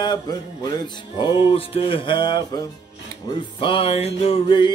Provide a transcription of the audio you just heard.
Happen when it's supposed to happen. We find the